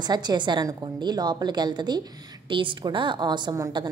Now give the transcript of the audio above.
Massage చేశారనుకోండి లోపలికి వెళ్తుంది, టేస్ట్ కూడా ఆసమ్ ఉంటుంది.